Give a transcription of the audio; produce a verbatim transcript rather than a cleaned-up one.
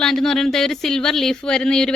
Plant എന്ന് പറയുന്നത് ഒരു സിൽവർ ലീഫ് വരുന്ന ഈ ഒരു.